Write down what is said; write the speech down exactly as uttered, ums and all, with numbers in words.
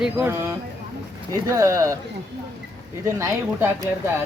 ಇದು ಇದು ನಾಯಿ ಊಟ ಹಾಕ್ಲಾರ್ದ.